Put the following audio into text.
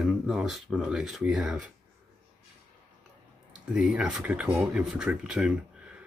And last but not least, we have the Afrika Korps Infantry Platoon.